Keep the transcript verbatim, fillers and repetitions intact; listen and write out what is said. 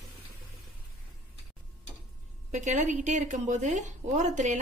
இப்போ கிளறிக்கிட்டே இருக்கும்போது ஓரத்துல.